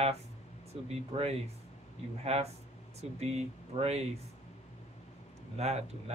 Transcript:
Have to be brave. You have to be brave. Do not, do not.